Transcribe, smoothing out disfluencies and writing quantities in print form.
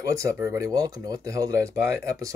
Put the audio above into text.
What's up, everybody? Welcome to What the Hell Did I Buy, episode